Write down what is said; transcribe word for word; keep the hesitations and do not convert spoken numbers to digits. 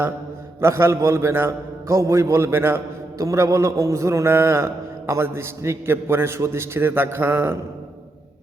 রাখাল বলবে না, কৌবই বলবে না, তোমরা বলো উনজুরনা, আমাদের দৃষ্টি নিক্ষেপ করেন, সুদৃষ্টিতে তাকান।